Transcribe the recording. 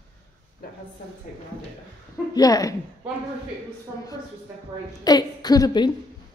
That has sellotape around it. Yeah. Wonder if it was from Christmas decorations. It could have been.